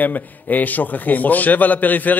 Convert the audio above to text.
הם שוכחים. הוא חושב על הפריפריה.